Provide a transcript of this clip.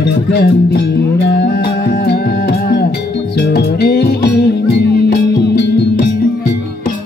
Bergembira sore ini.